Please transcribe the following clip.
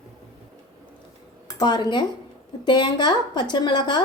பாருங்கள், தேங்காய், பச்சை மிளகாய்,